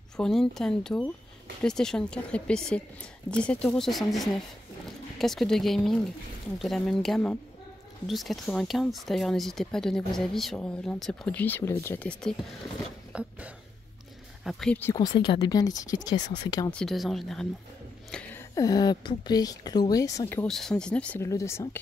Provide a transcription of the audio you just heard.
Pour Nintendo, PlayStation 4 et PC, 17,79 €. Casque de gaming, donc de la même gamme, hein, 12,95 €. D'ailleurs, n'hésitez pas à donner vos avis sur l'un de ces produits si vous l'avez déjà testé. Hop. Après, petit conseil, gardez bien les tickets de caisse, hein, c'est garanti 2 ans généralement. Poupée Chloé, 5,79 €, c'est le lot de 5.